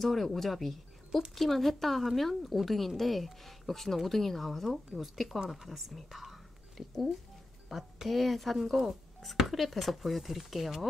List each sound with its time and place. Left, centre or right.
0.0 s speech: centre
6.8 s speech: centre
7.7 s speech: centre
8.8 s speech: right
9.2 s speech: centre